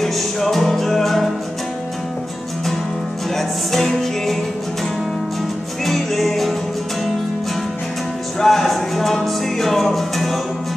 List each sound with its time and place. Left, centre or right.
0.0 s music: centre
3.3 s music: centre
5.9 s music: centre
8.4 s music: centre